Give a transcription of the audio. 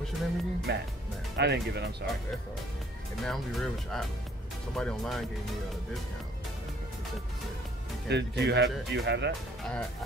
What's your name again? Matt. Matt. I didn't give it. I'm sorry. Okay, that's all right. And now I'm gonna be real with you. Somebody online gave me a discount for 10%. Do you have that? I